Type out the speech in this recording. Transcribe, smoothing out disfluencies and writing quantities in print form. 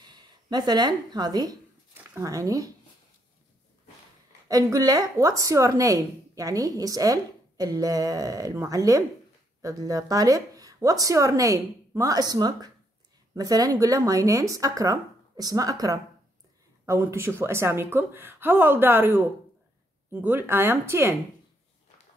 مثلا هذه يعني نقول له what's your name، يعني يسأل المعلم الطالب what's your name، ما اسمك؟ مثلا نقول له my name's أكرم، اسمه أكرم، أو أنتم شوفوا أساميكم. How old are you؟ نقول I am 10.